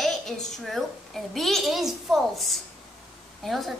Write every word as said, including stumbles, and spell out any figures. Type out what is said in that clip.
A is true and B is false. And also.